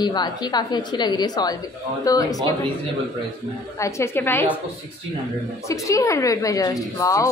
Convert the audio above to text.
वाकई काफ़ी अच्छी लग रही है शॉल भी। तो इसके बहुत रीजनेबल प्राइस में है। अच्छा, इसके प्राइस आपको 1600 में। 1600 में जस्ट। वाओ।